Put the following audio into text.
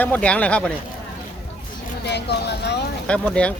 ข่มดแดงเลยครับอันนี้ แดงกองละ100 ไข่มดแดง